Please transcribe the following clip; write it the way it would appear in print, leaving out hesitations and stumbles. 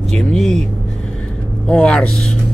Temniy, o ars.